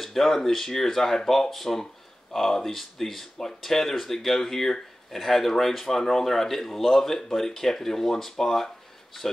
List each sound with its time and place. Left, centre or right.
0.0 s speech: centre